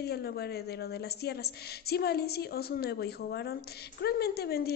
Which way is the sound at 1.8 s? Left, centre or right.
Left.